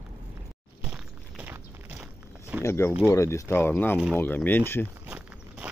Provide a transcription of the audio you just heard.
Снега в городе стало намного меньше.